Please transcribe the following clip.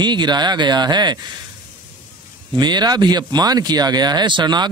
गिराया गया है, मेरा भी अपमान किया गया है।